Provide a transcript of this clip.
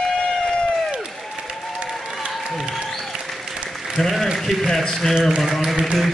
Can I have kick hat snare on my monitor, please?